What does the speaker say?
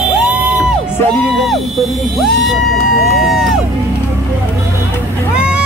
Salut les amis, salut les filles.